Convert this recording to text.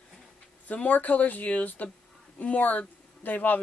The more colors used, the more they've